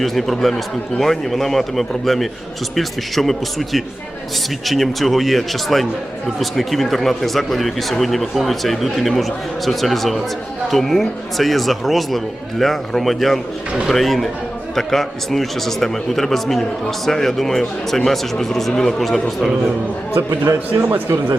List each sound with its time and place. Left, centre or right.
0.0 s speech: centre
20.4 s a man's voice: right
20.9 s speech: right